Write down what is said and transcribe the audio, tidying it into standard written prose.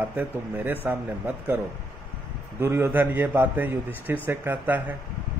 बातें तुम मेरे सामने मत करो। दुर्योधन ये बातें युधिष्ठिर से कहता है।